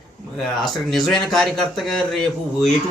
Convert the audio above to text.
అసలు నిజమైన కార్యకర్తగా రేపు ఎటు.